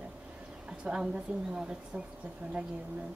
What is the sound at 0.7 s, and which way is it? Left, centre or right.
Speech, centre.